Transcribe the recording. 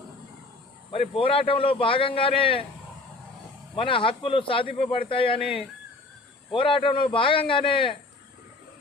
మరి పోరాటంలో భాగంగానే మన హక్కులు సాధింపబడతాయని, పోరాటంలో భాగంగానే.